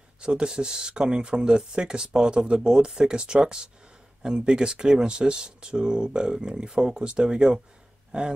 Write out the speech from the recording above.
So this is coming from the thickest part of the board, thickest tracks and biggest clearances to, bear with me, let me focus, there we go. And